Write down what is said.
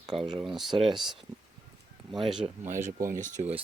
Така вже вона сире, майже повністю.